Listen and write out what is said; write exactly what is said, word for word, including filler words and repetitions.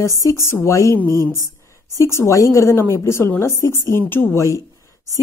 Six y means, six ஒய்ங்கிறத நம்ம எப்படி சொல்லுவோம்னா six into Y.